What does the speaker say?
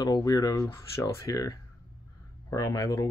Little weirdo shelf here where all my little